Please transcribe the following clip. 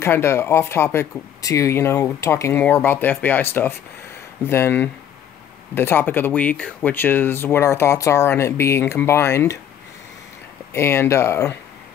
Kind of off topic to, you know, talking more about the FBI stuff than the topic of the week, which is what our thoughts are on it being combined. And